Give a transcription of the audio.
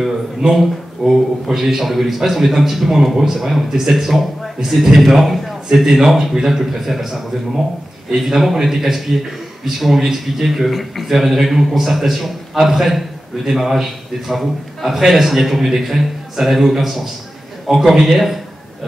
Non au projet Charles de Gaulle Express. On était un petit peu moins nombreux, c'est vrai, on était 700, mais c'était énorme, c'est énorme. Je pouvais dire que le préfet a passé un mauvais moment. Et évidemment qu'on était casse-pieds, puisqu'on lui expliquait que faire une réunion de concertation après le démarrage des travaux, après la signature du décret, ça n'avait aucun sens. Encore hier,